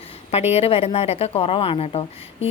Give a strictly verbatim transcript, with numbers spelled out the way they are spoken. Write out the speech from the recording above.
പടിയേറി വരുന്നവരൊക്കെ കുറവാണ് കേട്ടോ. ഈ.